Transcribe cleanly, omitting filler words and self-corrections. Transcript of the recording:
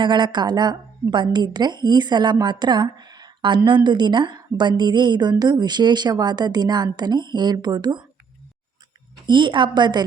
ದಿನಗಳ ಕಾಲ ಬಂದಿದ್ದರೆ ಈ ಸಲ ಮಾತ್ರ 11 ದಿನ ಬಂದಿದೆ. ಇದೊಂದು ವಿಶೇಷವಾದ ದಿನ ಅಂತಲೇ ಹೇಳ್ಬೋದು. ಈ ಹಬ್ಬದಲ್ಲಿ.